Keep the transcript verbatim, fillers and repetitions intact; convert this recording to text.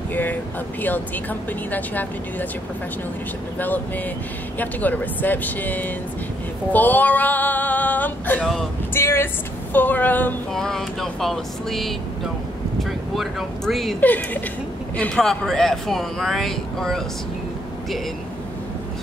Your a P L D company that you have to do, that's your professional leadership development. You have to go to receptions and forum. Forum. Yo. Dearest forum. Forum, don't fall asleep, don't drink water, don't breathe improper at forum, all right? Or else you getting